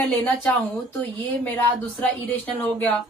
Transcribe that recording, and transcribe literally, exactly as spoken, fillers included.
लेना चाहूँ तो ये मेरा दूसरा इरेशनल हो गया।